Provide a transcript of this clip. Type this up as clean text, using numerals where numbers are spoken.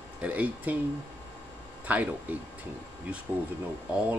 At 18, Title 18. You supposed to know all